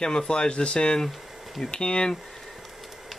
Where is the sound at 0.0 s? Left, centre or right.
Centre.